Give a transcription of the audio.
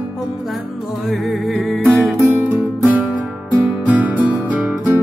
空眼淚。